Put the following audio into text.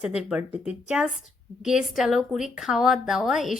বার্থডেতে just guest allow করি, খাওয়া দাওয়া।